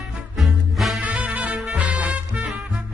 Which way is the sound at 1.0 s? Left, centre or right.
Centre.